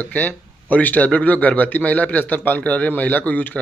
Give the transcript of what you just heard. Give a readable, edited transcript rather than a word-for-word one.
रखें। और इस टैबलेट को जो गर्भवती महिला फिर स्तनपान करा रही महिला को यूज।